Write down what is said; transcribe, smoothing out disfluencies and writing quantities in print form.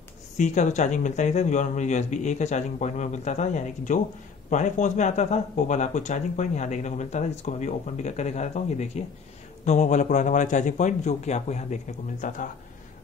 सी का तो चार्जिंग मिलता नहीं था, normally USB A का चार्जिंग पॉइंट में मिलता था, यानी कि जो पुराने फ़ोन्स में आता था वो वाला आपको चार्जिंग पॉइंट यहाँ देखने को मिलता था, जिसको मैं अभी ओपन भी करके दिखा देता हूँ। ये देखिए नॉर्मल वाला पुराना वाला चार्जिंग पॉइंट जो कि आपको यहाँ देखने को मिलता था।